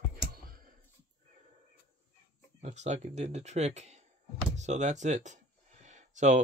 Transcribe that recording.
Looks like it did the trick. So that's it. So